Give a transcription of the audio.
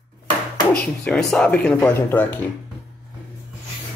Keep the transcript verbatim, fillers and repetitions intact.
Poxa, o senhor sabe que não pode entrar aqui.